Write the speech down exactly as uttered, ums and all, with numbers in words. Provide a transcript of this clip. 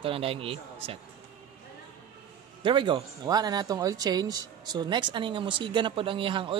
Ito na dayong i-set. There we go. Nawa na natong oil change. So next ani nga musiga na pod ang iyang oil.